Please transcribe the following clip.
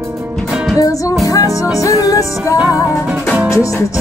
Building castles in the sky, just the